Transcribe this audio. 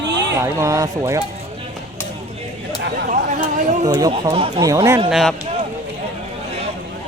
ไหลมาสวยครับ ตัวยกเขาเหนียวแน่นนะครับ